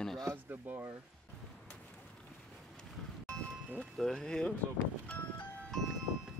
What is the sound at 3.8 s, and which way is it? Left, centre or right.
Speech, centre.